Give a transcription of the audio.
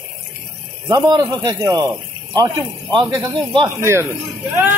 زمانَس منٛز کھسہِ نہٕ آب۔ اَتھ گژھِ آسٕنۍ وَتھ نیرنَس۔